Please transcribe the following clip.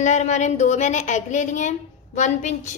बिस्मिल्लाहिर्रहमानिर्रहीम। दो मैंने एग ले लिए हैं, 1 पिंच।